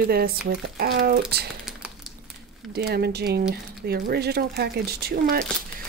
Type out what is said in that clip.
Do this without damaging the original package too much.